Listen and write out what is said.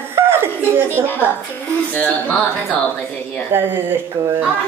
Das ist ja super. Ja, mach mal Fenster auf, hier. Das ist echt cool.